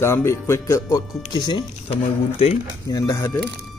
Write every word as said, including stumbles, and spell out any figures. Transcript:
Kita ambil Quaker Oat cookies ni sama gunting yang dah ada.